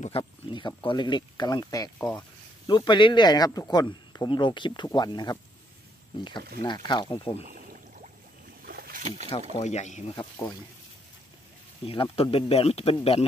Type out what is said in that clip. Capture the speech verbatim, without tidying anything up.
ครับนี่ครับกอเล็กๆกำลังแตกกอดูไปเรื่อยๆนะครับ ทุกคนผมลงคลิปทุกวันนะครับ นี่ครับหน้าข้าวของผม นี่ข้าวกอใหญ่เห็นไหมครับกอใหญ่ นี่ลำต้นแบนๆมันจะเป็นแบน